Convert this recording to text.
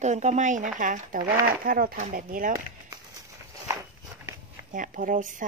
เกินก็ไม่นะคะ แต่ว่าถ้าเราทำแบบนี้แล้ว เนี่ยพอเราใส่